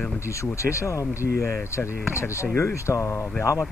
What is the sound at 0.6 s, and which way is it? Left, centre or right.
Speech, left.